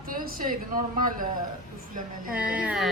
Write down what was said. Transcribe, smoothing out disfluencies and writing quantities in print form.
Şeydi normal üflemeli. He.